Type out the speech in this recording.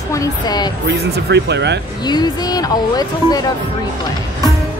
26. We're using some free play, right? Using a little bit of free play.